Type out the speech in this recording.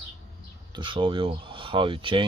To show you how you change.